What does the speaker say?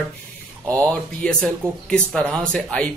और पीएसएल को किस तरह से